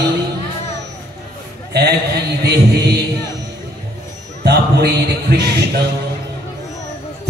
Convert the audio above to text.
একই দেহে দ্বাপরের কৃষ্ণ।